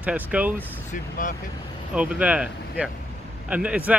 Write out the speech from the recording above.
Tesco's? Supermarket. Over there? Yeah. And is that